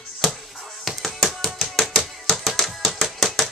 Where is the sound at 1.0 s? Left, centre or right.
Centre.